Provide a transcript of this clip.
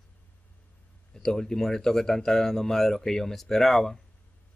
Estos últimos retoques están tardando más de lo que yo me esperaba.